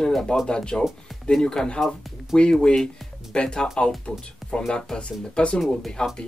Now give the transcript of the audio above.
About that job, then you can have way, way better output from that person. The person will be happy.